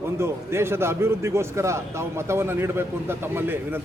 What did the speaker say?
ಒಂದು ದೇಶದ ಅಭಿವೃದ್ಧಿಗೋಸ್ಕರ ತಾವು ಮತವನ್ನು ನೀಡಬೇಕು ಅಂತ ತಮ್ಮಲ್ಲಿ ವಿನಂತಿ.